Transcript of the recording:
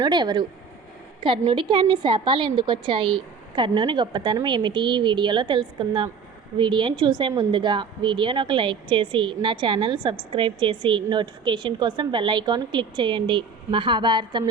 కర్ణుడెవరు? కర్ణుడికి అన్ని శాపాలు ఎందుకొచ్చాయి? కర్ణుని గొప్పతనం ఏమిటి? ఈ వీడియోలో తెలుసుకుందాం. వీడియోని చూసే ముందుగా వీడియోని ఒక లైక్ చేసి నా ఛానల్ సబ్స్క్రైబ్ చేసి నోటిఫికేషన్ కోసం bell icon click చేయండి. మహాభారతంలో.